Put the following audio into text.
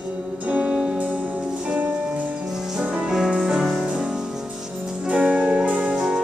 (no speech)